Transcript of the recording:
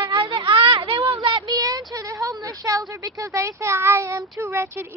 They won't let me into the homeless shelter because they say I am too wretched.